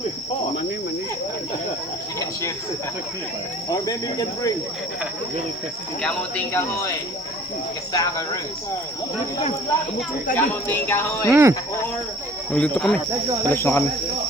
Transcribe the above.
Money, money. You can choose. Or maybe we can bring. Kamuting kahoy. Cassava roots. Kamuting kahoy. Nandito kami. Alas na kami.